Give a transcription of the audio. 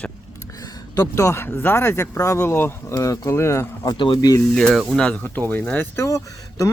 Тобто зараз, як правило, коли автомобіль у нас готовий на СТО, то